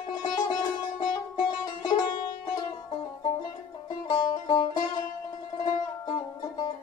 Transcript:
(no speech)